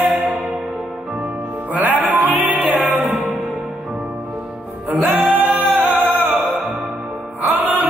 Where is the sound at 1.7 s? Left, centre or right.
Right.